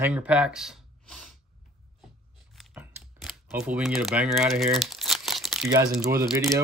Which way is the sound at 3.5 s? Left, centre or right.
Centre.